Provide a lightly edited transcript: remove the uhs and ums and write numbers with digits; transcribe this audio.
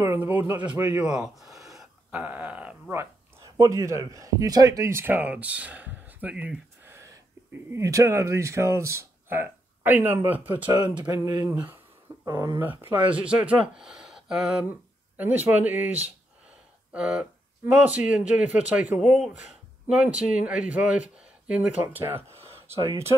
On the board, not just where you are. Right, what do you do? You take these cards that you turn over these cards at a number per turn, depending on players, etc. And this one is Marty and Jennifer Take a Walk, 1985 in the Clocktower. So you turn